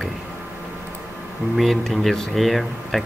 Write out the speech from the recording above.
Okay, main thing is here.